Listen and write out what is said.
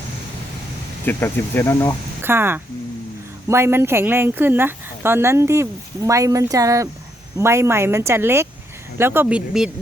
70-80%แล้วเนาะ ค่ะ ใบมันแข็งแรงขึ้นนะ ตอนนั้นที่ใบมันจะใบใหม่มันจะเล็ก แล้วก็บิดบิด